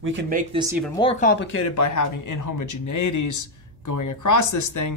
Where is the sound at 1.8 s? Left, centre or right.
Left.